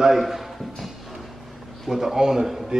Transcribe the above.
Like what the owner did.